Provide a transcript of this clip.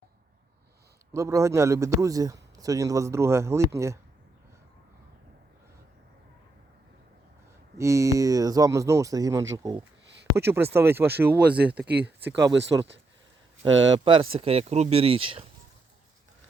Доброго дня, любі друзі! Сьогодні 22 липня. І з вами знову Сергій Манжуков. Хочу представити вашій увазі такий цікавий сорт персика, як Ruby Rich.